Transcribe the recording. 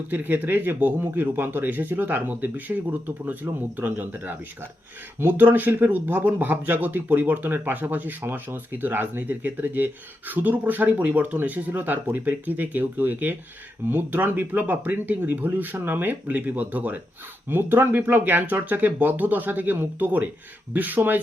প্রযুক্তির ক্ষেত্রে যে বহুমুখী রূপান্তর এসেছিল তার মধ্যে বিশেষ গুরুত্বপূর্ণ ছিল মুদ্রণ যন্ত্রের আবিষ্কার। মুদ্রণ শিল্পের উদ্ভাবন ভাবজাগতিক পরিবর্তনের পাশাপাশি সমাজ, সংস্কৃতি, রাজনীতির ক্ষেত্রে যে সুদূরপ্রসারী পরিবর্তন এসেছিল তার পরিপ্রেক্ষিতে কেউ কেউ একে মুদ্রণ বিপ্লব বা প্রিন্টিং রিভলিউশন নামে লিপিবদ্ধ করেন। মুদ্রণ বিপ্লব জ্ঞান চর্চাকে বদ্ধ দশা থেকে মুক্ত করে বিশ্বময়।